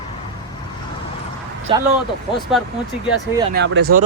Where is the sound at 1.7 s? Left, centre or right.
Centre.